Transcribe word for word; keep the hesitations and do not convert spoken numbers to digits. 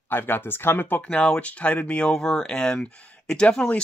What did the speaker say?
I've got this comic book now, which tided me over, and it definitely